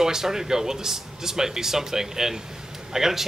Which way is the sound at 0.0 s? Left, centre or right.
Centre.